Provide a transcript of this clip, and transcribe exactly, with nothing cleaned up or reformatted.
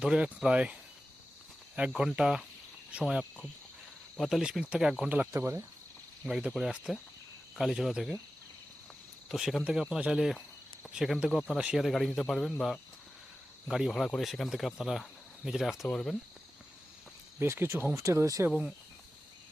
ধরে প্রায় এক ঘন্টা সময়, খুব পঁয়তাল্লিশ মিনিট থেকে এক ঘন্টা লাগতে পারে গাড়িতে করে আসতে কালীঝোড়া থেকে। তো সেখান থেকে আপনারা চাইলে সেখান থেকেও আপনারা শেয়ারে গাড়ি নিতে পারবেন বা গাড়ি ভাড়া করে সেখান থেকে আপনারা নিজেরা আসতে পারবেন। বেশ কিছু হোমস্টে রয়েছে এবং।